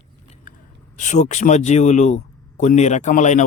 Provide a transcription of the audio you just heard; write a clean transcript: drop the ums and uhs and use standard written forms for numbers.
సూక్ష్మజీవులు కొన్ని రకములైన.